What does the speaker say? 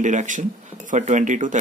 Direction for 20 to